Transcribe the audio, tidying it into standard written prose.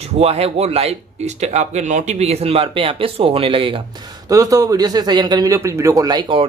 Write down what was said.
हुआ है वो लाइव आपके नोटिफिकेशन बार पे यहाँ पे शो होने लगेगा। तो दोस्तों वीडियो से सही जानकारी मिली, प्लीज वीडियो को लाइक और।